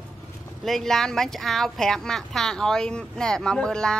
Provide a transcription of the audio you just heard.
លេងឡានបាញ់ឆ្អើប្រាប់ម៉ាក់ថាឲ្យណែមកមើលឡាន។